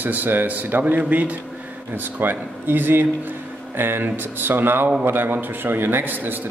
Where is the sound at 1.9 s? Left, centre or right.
Right.